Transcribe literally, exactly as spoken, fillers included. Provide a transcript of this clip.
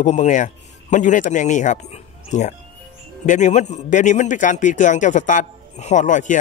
ผมเบิ่งเนี่ยมันอยู่ในตำแหน่งนี้ครับ เนี่ย แบบนี้มันแบบนี้มันเป็นการปิดเครื่องเจ้าสตาร์ทฮอดร้อยเที่ย